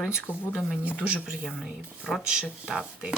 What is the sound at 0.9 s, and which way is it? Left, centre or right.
Speech, right.